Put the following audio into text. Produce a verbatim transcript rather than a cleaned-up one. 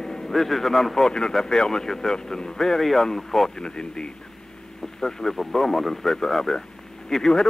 This is an unfortunate affair, Monsieur Thurston. Very unfortunate indeed. Especially for Beaumont, Inspector Abbey. If you had